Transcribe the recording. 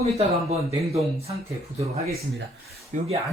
조금 이따가 한번 냉동 상태 보도록 하겠습니다. 여기.